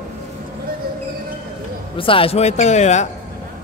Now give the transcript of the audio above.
อุตส่าห์ช่วยเต้ยแล้ว